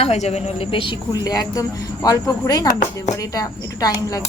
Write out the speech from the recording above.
হয়ে যাবে নইলে বেশি ঘুরলে, একদম অল্প ঘুরেই নামিয়ে দেবো। আর এটা একটু টাইম লাগবে।